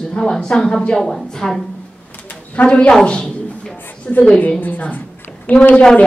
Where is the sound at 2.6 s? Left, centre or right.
Left.